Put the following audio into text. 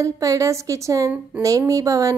Paida's kitchen. నేను మీ భవాని.